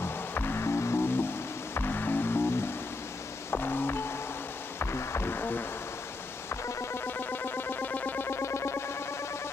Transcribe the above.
(no speech)